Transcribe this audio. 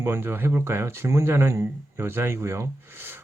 먼저 해볼까요? 질문자는 여자이고요.